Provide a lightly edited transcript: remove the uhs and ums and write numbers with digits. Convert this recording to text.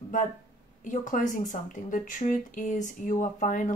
But you're closing something. The truth is you are finally